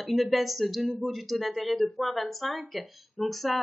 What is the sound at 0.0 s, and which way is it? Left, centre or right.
Speech, centre.